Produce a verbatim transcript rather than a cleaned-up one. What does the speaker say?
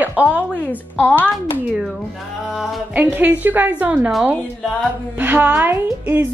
Always on you. Love In case you guys don't know, Pi is